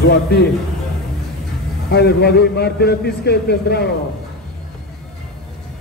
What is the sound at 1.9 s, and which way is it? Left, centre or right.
A man's voice, left.